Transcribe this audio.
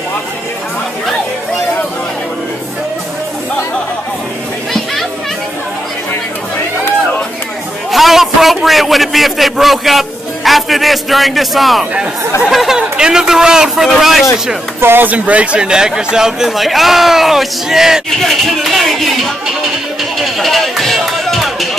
Watching it, not hearing it, I have no idea what it is. How appropriate would it be if they broke up after this during this song? End of the road for the relationship. Falls and breaks her neck or something, like, oh shit! Back to the 90s.